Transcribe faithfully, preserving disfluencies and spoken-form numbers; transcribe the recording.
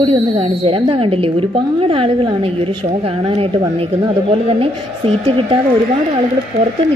കൂടി ഒന്ന് കാണിച്ചു തരാം. എന്താ കണ്ടില്ലേ, ഒരുപാട് ആളുകളാണ് ഈ ഒരു ഷോ കാണാനായിട്ട് വന്നേക്കുന്നത്. അതുപോലെ തന്നെ സീറ്റ് കിട്ടാതെ ഒരുപാട് ആളുകൾ പുറത്ത്.